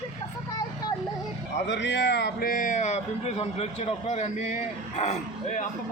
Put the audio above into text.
कसं काय काढलं हे? आदरणीय आपले पिंपरी सेंट्रलचे डॉक्टर यांनी.